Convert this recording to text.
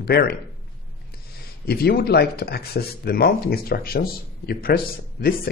Bearing. If you would like to access the mounting instructions, you press this